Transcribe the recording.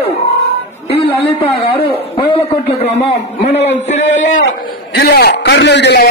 ఈ లలిత గారు, కోయలకొట్ల గ్రామం, మండలం సిరివెల్ల, జిల్లా కర్నూలు జిల్లా.